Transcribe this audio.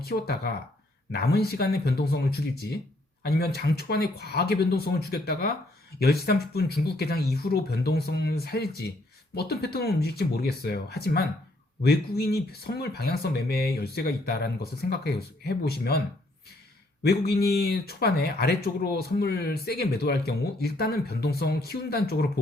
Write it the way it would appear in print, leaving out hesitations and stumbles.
키웠다가 남은 시간에 변동성을 죽일지, 아니면 장 초반에 과하게 변동성을 죽였다가 10시 30분 중국 개장 이후로 변동성을 살릴지, 뭐 어떤 패턴을 움직일지 모르겠어요. 하지만 외국인이 선물 방향성 매매에 열쇠가 있다라는 것을 생각해 보시면 외국인이 초반에 아래쪽으로 선물 세게 매도할 경우 일단은 변동성을 키운다는 쪽으로.